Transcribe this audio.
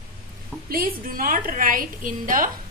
Please do not write in the